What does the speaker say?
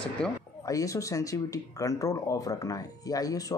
सकते हो। ISO sensitivity control of रखना है। ये ISO।